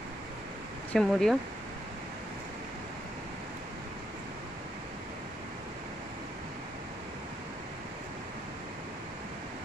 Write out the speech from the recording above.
Se murió.